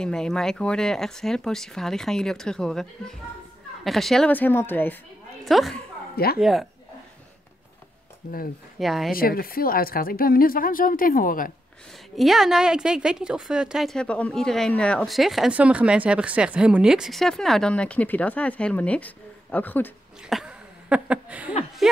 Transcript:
Mee. Maar ik hoorde echt een hele positieve verhaal. Die gaan jullie ook terug horen. En Rachelle was helemaal op dreef. Toch? Ja? Ja. Leuk. Dus je Ja, heel leuk. hebt er veel uitgehaald. Ik ben benieuwd, we gaan hem zo meteen horen. Ja, nou ja, ik weet niet of we tijd hebben om iedereen op zich. En sommige mensen hebben gezegd helemaal niks. Ik zeg van nou, dan knip je dat uit. Helemaal niks. Ook goed. Ja.